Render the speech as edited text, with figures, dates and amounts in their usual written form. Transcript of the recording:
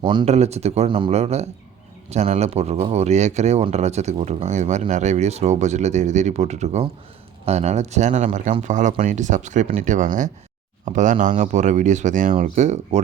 1.5 லட்சத்துக்கு கூட நம்மளோட சேனலில் போட்டிருக்கோம். ஒரு ஏக்கரே 1.5 லட்சத்துக்கு போட்டிருக்கோம். இது மாதிரி நிறைய வீடியோஸ் லோ பட்ஜெட்டில் தேடி தேடி போட்டுட்ருக்கோம். அதனால் சேனலை மறக்காமல் ஃபாலோ பண்ணிவிட்டு சப்ஸ்கிரைப் பண்ணிகிட்டே வாங்க. அப்போ தான் நாங்கள் போடுற வீடியோஸ் பார்த்திங்கன்னா உங்களுக்கு.